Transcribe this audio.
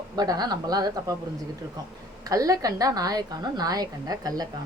But ஆனால் நம்மளாம் அதை தப்பாக புரிஞ்சுக்கிட்டு இருக்கோம். கல்லை கண்டா நாயை காணும், நாயை கண்டா கல்லை காணும்.